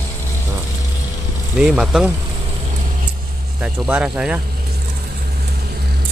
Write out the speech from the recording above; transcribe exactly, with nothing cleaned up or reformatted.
Nah, ini mateng. Kita coba rasanya.